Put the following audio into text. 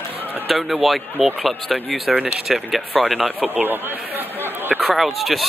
I don't know why more clubs don't use their initiative and get Friday night football on. The crowds just